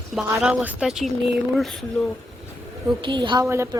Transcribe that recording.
12 वाजताची Nerul slow, okay. ह्यावाल्या.